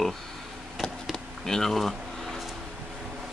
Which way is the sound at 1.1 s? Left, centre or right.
Centre.